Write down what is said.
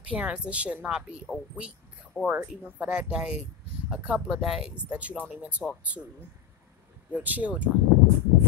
Parents, it should not be a week or even for that day, a couple of days that you don't even talk to your children.